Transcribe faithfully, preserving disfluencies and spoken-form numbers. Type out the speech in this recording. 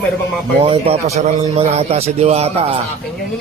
Mukhang ipapasara na naman ata si Diwata ah.